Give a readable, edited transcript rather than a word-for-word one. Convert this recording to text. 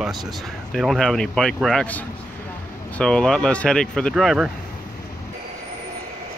Buses. They don't have any bike racks, so a lot less headache for the driver.